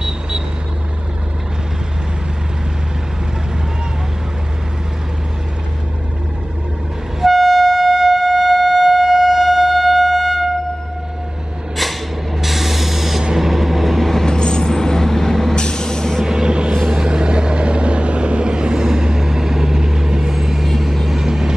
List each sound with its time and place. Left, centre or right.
7.2 s train: centre
12.4 s vehicle: centre
14.2 s vehicle: left; by 15.5 s centre
15.5 s vehicle: left
16.4 s vehicle: right; by 20.6 s centre
20.6 s vehicle: centre
21.2 s vehicle: centre